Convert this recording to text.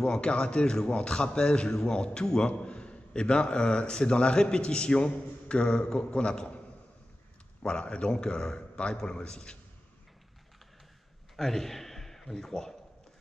Vois en karaté, je le vois en trapèze, je le vois en tout, hein. Et ben, c'est dans la répétition qu'on apprend. Voilà, et donc, pareil pour le monocycle. Allez, on y croit.